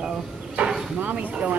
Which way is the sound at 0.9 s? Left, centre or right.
Right.